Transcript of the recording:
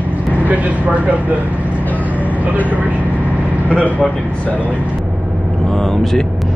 We could just spark up the other torch. Fucking settling. Let me see.